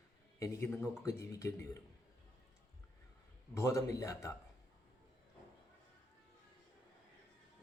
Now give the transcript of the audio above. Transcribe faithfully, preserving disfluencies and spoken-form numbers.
എനിക്ക് നിങ്ങൾക്കൊക്കെ ജീവിക്കേണ്ടി വരും. ബോധമില്ലാത്ത.